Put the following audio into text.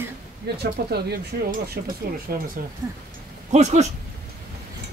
Ya çapata diye bir şey yok. Bak çapası uğraşıyor mesela. Koş koş.